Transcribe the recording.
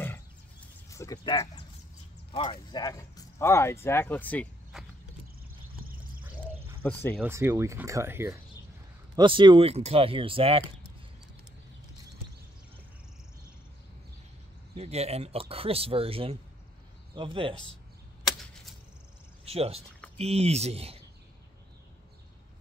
Look at that. All right, Zach. All right, Zach, let's see. Let's see. Let's see what we can cut here. Let's see what we can cut here, Zach. You're getting a Chris version of this. Just easy.